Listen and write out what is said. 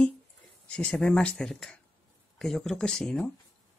Si se ve más cerca, que yo creo que sí, ¿no?